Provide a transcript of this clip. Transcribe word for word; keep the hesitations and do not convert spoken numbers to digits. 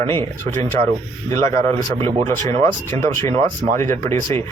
అని సూచించారు. జిల్లా కార్యవర్గ సభ్యులు బూట్ల శ్రీనివాస్, చింతం శ్రీనివాస్, మాజీ జడ్పీటీసీ.